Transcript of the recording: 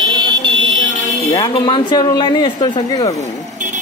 यहाँको मान्छेहरूलाई नै यस्तो छ, के गर्नु।